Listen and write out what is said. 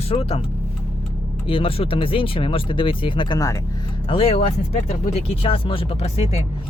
Маршрутом і маршрутами з іншими, можете дивитися їх на каналі. Але у вас інспектор в будь-який час може попросити.